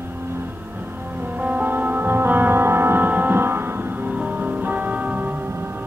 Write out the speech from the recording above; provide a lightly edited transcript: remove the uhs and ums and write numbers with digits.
(no speech)